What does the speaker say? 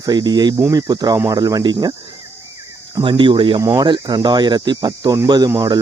5 DI Bhoomiputra model வண்டிங்க. வண்டியுடைய model 2019 model.